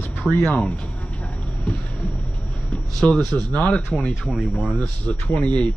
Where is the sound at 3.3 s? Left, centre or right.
Left.